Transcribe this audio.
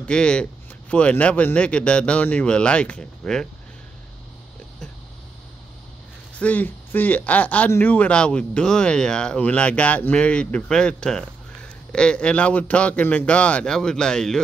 Good for another nigga that don't even like him, man. See, I knew what I was doing, y'all, when I got married the first time. And I was talking to God. I was like, look.